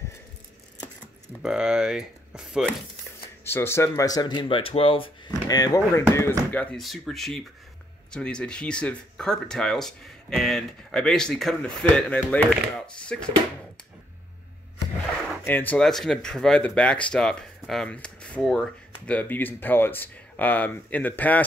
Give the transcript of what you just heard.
By a foot. So 7 by 17 by 12. And what we're going to do is we've got these super cheap, some of these adhesive carpet tiles, and I basically cut them to fit, and I layered about 6 of them. And so that's going to provide the backstop for the BBs and pellets. In the past,